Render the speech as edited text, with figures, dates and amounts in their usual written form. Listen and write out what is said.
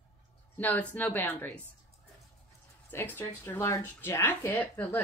No, it's no boundaries. It's extra, extra large jacket, but look.